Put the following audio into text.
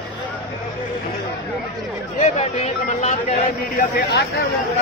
ये बैठे हैं कमलनाथ, कह रहे हैं मीडिया से आकर।